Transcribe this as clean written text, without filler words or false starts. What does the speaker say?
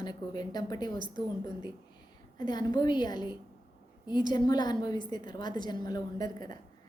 మనకు వెంటంపటే వస్తూ ఉంటుంది. అది అనుభవించాలి. ఈ జన్మలో అనుభవిస్తే తర్వాత జన్మలో ఉండదు కదా.